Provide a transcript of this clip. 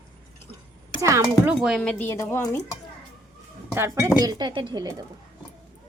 আচ্ছা, আমগুলো বয়ামে দিয়ে দেবো আমি, তারপরে তেলটা এতে ঢেলে দেবো।